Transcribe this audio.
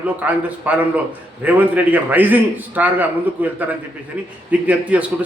కాంగ్రెస్ పాలనలో రేవంత్ రెడ్డి గారు రైజింగ్ స్టార్గా ముందుకు వెళ్తారని చెప్పేసి అని విజ్ఞప్తి చేసుకుంటూ.